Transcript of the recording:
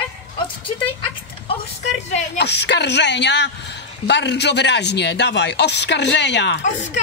Odczytaj akt oskarżenia. Oskarżenia! Bardzo wyraźnie, dawaj, oskarżenia!